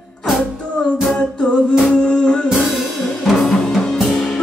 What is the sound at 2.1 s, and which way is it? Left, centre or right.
Music, centre.